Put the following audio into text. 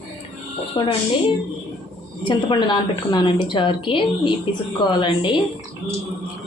చూడండి, చింతపండు నానబెట్టుకున్నానండి చారుకి. ఈ పిసుక్కోవాలండి.